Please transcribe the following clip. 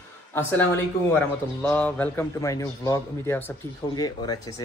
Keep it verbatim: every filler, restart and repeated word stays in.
अस्सलाम वालेकुम वरहमतुल्लाह, welcome to my new vlog. उम्मीद है आप सब ठीक होंगे और अच्छे से।